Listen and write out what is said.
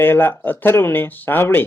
રહેલા અથર્વને સાંભળી.